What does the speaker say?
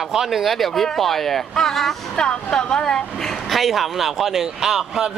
ข้อหนึ่งแล้วเดี๋ยวพี่ปล่อยอ่ะ อ่ะตอบว่าอะไร ให้ถามคำถามข้อหนึ่งอ้าวถ้า